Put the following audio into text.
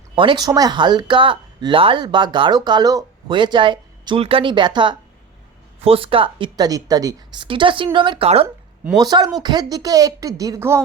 অনেক সময় হালকা লাল বা গাঢ় কালো হয়ে যায়, চুলকানি, ব্যথা, ফোসকা ইত্যাদি ইত্যাদি। স্কিটার সিনড্রোমের কারণ মশার মুখের দিকে একটি দীর্ঘ।